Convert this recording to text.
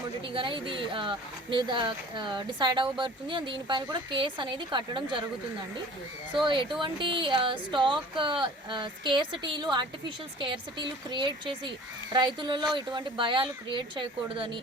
కమోడిటీగానే ఇది decide అవ్వబడుతుంది. And దీనిపైన కూడా కేసు అనేది కట్టడం జరుగుతుందండి. సో ఎటువంటి స్టాక్ స్కేర్సిటీలు, ఆర్టిఫిషియల్ స్కేర్సిటీలు క్రియేట్ చేసి రైతులలో ఎటువంటి భయాలు క్రియేట్ చేయకూడదని.